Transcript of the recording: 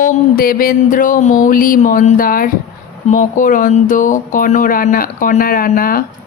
ওম দেবেন্দ্র মৌলি মন্দার মকরন্দ কণারানা।